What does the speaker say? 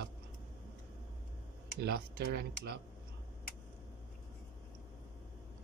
Laughter and clap.